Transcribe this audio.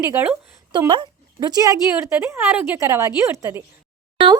ತಿಂಡಿಗಳು ತುಂಬ ರುಚಿಯಾಗಿಯೂ ಇರ್ತದೆ, ಆರೋಗ್ಯಕರವಾಗಿಯೂ ಇರ್ತದೆ. ನಾವು.